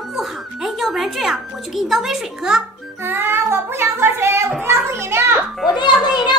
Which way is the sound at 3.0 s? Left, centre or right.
Right.